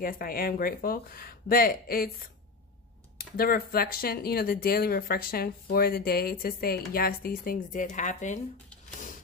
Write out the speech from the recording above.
Yes, I am grateful. But it's the reflection, you know, the daily reflection for the day to say, yes, these things did happen.